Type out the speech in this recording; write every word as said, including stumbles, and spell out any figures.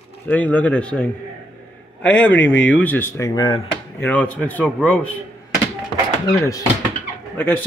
See, look at this thing. I haven't even used this thing, man. You know, it's been so gross. Look at this. Like I said,